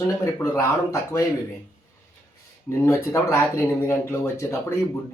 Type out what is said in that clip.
మరి ఇప్పుడు రావడం తక్కువయ్యేవి. నిన్న వచ్చేటప్పుడు రాత్రి 8 గంటలు వచ్చేటప్పుడు ఈ.